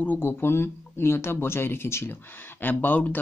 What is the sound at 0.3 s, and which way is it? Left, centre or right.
Speech, left.